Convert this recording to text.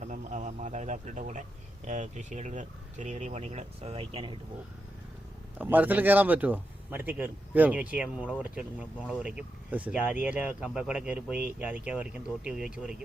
മാതാപിതാക്കളുടെ കൂടെ കൃഷികളിൽ ചെറിയ ചെറിയ പണികൾ സഹായിക്കാനായിട്ട് പോകും. മരത്തിൽ കയറാൻ പറ്റുമോ? മരത്തിൽ കയറും. കയറും. വെച്ച് ഞാൻ മുളക് പറിക്കും. അത് ശരി. ജാതിയില കമ്പക്കൂടെ കയറിപ്പോയി ജാതിക്ക പറിക്കും, തോട്ടി ഉപയോഗിച്ച് പറിക്കും.